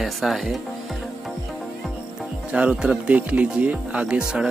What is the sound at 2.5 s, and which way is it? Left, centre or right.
Speech, centre.